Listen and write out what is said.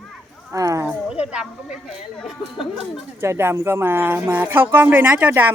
โอ้เจ้าดำก็ไม่แพ้เลย เจ้าดำก็มาเข้ากล้องด้วยนะเจ้าดำ